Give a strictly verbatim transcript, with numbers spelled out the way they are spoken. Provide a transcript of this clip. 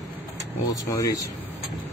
Вот, смотрите.